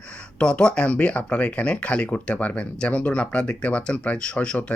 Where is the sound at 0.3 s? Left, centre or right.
Centre.